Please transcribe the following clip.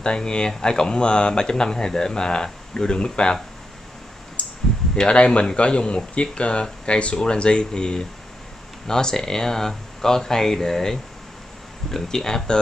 Tai nghe ai cổng 3.5 này để mà đưa đường mic vào. Thì ở đây mình có dùng một chiếc cây sủ Ulanzi, thì nó sẽ có khay để đựng chiếc adapter.